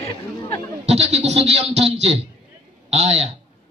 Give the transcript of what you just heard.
Tutaki kufungia mtu nje. Haya.